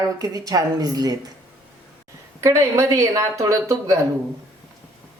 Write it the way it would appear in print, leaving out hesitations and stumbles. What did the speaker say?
किती छान भिजलेत. कढईमध्ये ना थोडं तूप घालू.